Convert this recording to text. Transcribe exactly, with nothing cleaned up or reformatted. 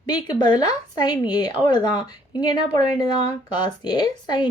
பிக்கு பதிலாக சைன் ஏ, அவ்வளோதான். இங்கே என்ன போட வேண்டியதான்? Cos A sign.